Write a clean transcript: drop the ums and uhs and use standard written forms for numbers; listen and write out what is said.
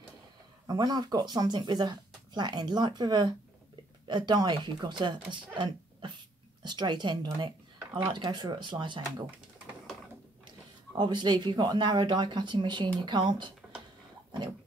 And when I've got something with a flat end, like with a die, if you've got a straight end on it, I like to go through at a slight angle. Obviously, if you've got a narrow die cutting machine, you can't, and it'll